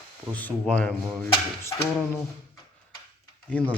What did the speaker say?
Просуваємо його в сторону і на.